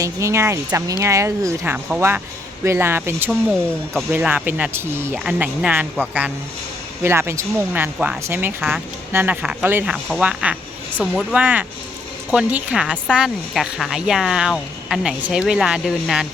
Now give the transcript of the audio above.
ง่ายๆ หรือจำง่ายๆ ก็คือถามเขาว่าเวลาเป็นชั่วโมงกับเวลาเป็นนาทีอันไหนนานกว่ากัน เวลาเป็นชั่วโมงนานกว่าใช่ไหมคะ นั่นนะคะก็เลยถามเขาว่าอะสมมุติว่า คนที่ขาสั้นกับขายาว อันไหนใช้เวลาเดินนาน